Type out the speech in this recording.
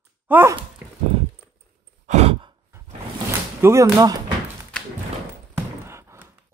아! 여기 놨나?